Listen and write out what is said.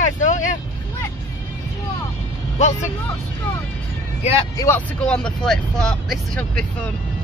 Don't you? Flip flop. Yeah, he wants to go on the flip flop. This should be fun.